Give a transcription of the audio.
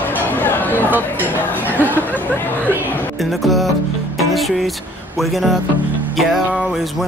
인서트. In the club, in the streets, waking up, yeah, I always win.